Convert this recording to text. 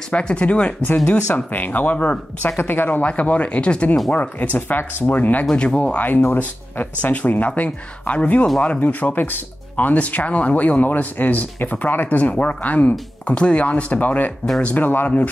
Expect it to do something. However, second thing I don't like about it, it just didn't work. Its effects were negligible. I noticed essentially nothing. I review a lot of nootropics on this channel, and what you'll notice is if a product doesn't work, I'm completely honest about it. There's been a lot of